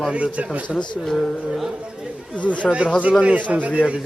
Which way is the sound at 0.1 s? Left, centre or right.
Right.